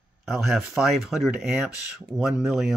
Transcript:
I'll have 500 amps, 1 mA.